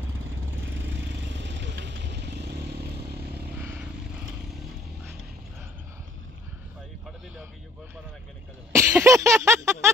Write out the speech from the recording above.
भाई फड़ भी लियो कि ये कोई पता ना अग्गे निकल जाए।